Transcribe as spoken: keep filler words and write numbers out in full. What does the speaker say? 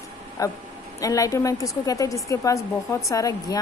अब एनलाइटनमेंट किसको कहते हैं? जिसके पास बहुत सारा ज्ञान।